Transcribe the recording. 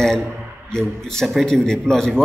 Then you separate it with a plus. If you